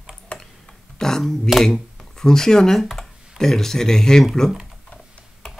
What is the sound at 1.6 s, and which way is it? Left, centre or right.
Speech, centre.